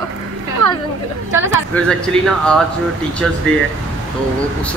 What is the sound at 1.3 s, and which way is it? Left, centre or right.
A man's voice, centre.